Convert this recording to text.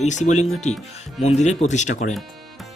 এই শিবলিঙ্গটি মন্দিরে প্রতিষ্ঠা করেন।